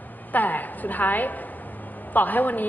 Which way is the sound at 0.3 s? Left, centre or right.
Left.